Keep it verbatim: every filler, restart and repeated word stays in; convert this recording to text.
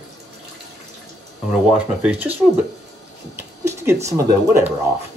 I'm gonna wash my face just a little bit, just to get some of the whatever off.